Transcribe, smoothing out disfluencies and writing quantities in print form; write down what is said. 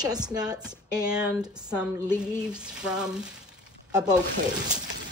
Chestnuts and some leaves from a bouquet.